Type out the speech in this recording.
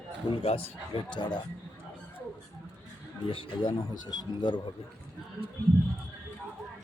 ফুল গাছ, ফুলের চারা দিয়ে সাজানো হয়েছে সুন্দরভাবে।